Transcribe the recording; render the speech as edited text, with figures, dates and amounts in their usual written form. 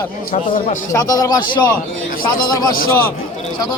7500, 7500, 7।